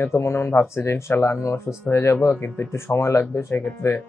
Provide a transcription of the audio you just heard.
তো মনে মনে ভাবছি যে ইনশাল্লাহ আমিও সুস্থ হয়ে যাব, কিন্তু একটু সময় লাগবে। সেক্ষেত্রে।